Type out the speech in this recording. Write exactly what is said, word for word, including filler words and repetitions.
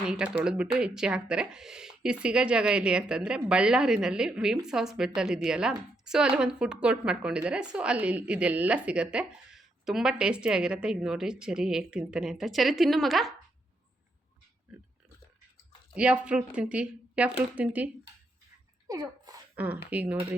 ನೀಟಾಗಿ ತೊಳೆದ್ಬಿಟ್ಟು ಹೆಚ್ಚಿ ಹಾಕ್ತಾರೆ. ಈ ಸಿಗೋ ಜಾಗ ಎಲ್ಲಿ ಅಂತಂದರೆ ಬಳ್ಳಾರಿನಲ್ಲಿ ವಿಮ್ಸ್ ಹಾಸ್ಪಿಟಲ್ ಇದೆಯಲ್ಲ, ಸೊ ಅಲ್ಲಿ ಒಂದು ಫುಡ್ ಕೋರ್ಟ್ ಮಾಡ್ಕೊಂಡಿದ್ದಾರೆ. ಸೊ ಅಲ್ಲಿ ಇದೆಲ್ಲ ಸಿಗುತ್ತೆ, ತುಂಬ ಟೇಸ್ಟಿಯಾಗಿರುತ್ತೆ. ಈಗ ನೋಡಿರಿ ಚರಿ ಹೇಗೆ ತಿಂತಾನೆ ಅಂತ. ಚರಿ ತಿನ್ನು ಮಗ. ಯಾವ ಫ್ರೂಟ್ ತಿಂತಿ? ಯಾವ ಫ್ರೂಟ್ ತಿಂತಿ? ಹಾಂ, ಈಗ ನೋಡಿರಿ.